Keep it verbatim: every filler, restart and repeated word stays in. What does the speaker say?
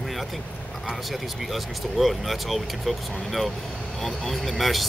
I mean, I think, honestly, I think it's be us against the world. You know, that's all we can focus on. You know, the only thing that matters is